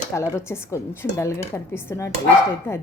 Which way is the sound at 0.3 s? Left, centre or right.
Left.